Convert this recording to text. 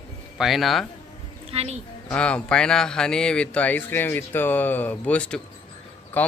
పైన హనీ. పైన honey with ice cream with Boost.